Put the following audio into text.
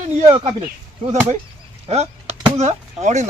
એ કાપી લે. શું છે ભાઈ? હે, શું છે? આવડી.